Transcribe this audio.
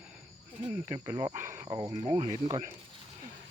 จั่งไปเลาะเอามองเห็นก่อน